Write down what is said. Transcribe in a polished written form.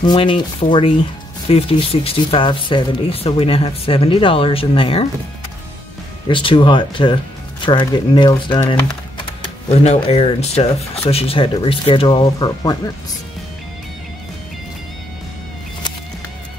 20, 40, 50, 65, 70. So we now have $70 in there. It's too hot to try getting nails done and with no air and stuff. So she's had to reschedule all of her appointments.